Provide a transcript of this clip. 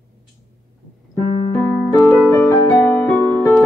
(no speech)